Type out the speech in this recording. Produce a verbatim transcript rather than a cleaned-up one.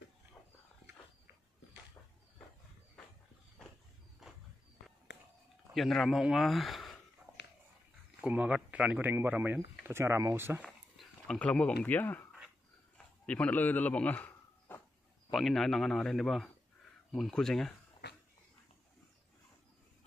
Ian rama ong·a Kumagat raniko renggipa rama ian. Taching rama osa. Angklangba bang·bea. Bipang dal·a dal·a bang·a. Bang·en nanga nanga nangare ineba monkujenga.